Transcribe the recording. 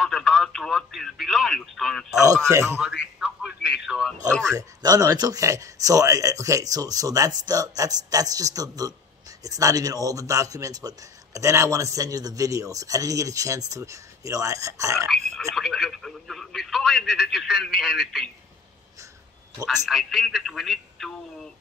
About what is belongs. So nobody talk with me, so I'm sorry. Okay. No, it's okay. So okay, so that's just the it's not even all the documents, but then I want to send you the videos. I didn't get a chance to, you know, I Before that you send me anything, I think that we need to.